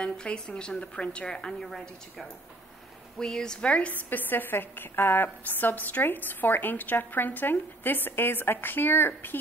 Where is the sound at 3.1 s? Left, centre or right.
Centre.